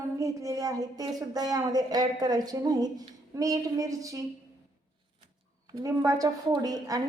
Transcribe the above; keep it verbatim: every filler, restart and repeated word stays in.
घेतलेले आहे, ते सुद्धा यामध्ये ॲड करायचे नाही. मीठ, मिरची, लिंबाच्या फोडी आणि.